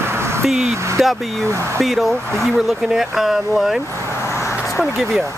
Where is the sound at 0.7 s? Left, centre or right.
Right.